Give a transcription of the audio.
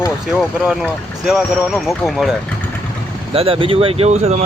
સેવા કરવાનો મોકો મળે. દાદા, બીજું કઈ કેવું છે તમારે?